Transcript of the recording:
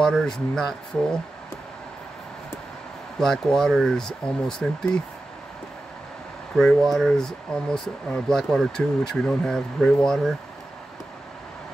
Water is not full. Black water is almost empty. Gray water is almost, black water 2, which we don't have. Gray water.